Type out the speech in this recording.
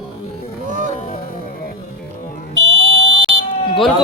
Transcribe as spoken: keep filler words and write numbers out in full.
গোল।